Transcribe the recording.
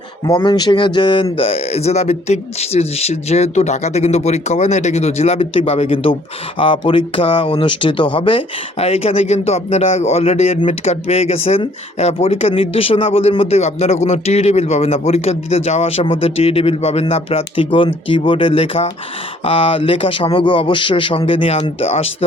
ময়মনসিংহের যে জেলাভিত্তিক, যেহেতু ঢাকাতে কিন্তু পরীক্ষা হবে না, এটা কিন্তু জেলাভিত্তিকভাবে কিন্তু পরীক্ষা অনুষ্ঠিত হবে। এখানে কিন্তু আপনারা already admit card পেয়ে গেছেন। পরীক্ষার নির্দেশনাবলীর মধ্যে আপনারা কোনো টি টেবিল পাবেন না। পরীক্ষা দিতে যাওয়া আসার মধ্যে টি টেবিল পাবেন না। প্রার্থীগণ কিবোর্ডে লেখা লেখা সামগ্রী অবশ্যই সঙ্গে নিয়ে আসতে।